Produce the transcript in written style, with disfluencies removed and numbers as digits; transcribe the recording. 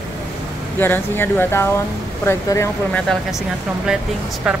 Garansinya 2 tahun, proyektor yang full metal casing and chrome plating, spare.